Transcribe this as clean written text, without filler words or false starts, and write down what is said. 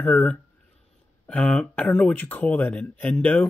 Her, I don't know what you call that, an endo.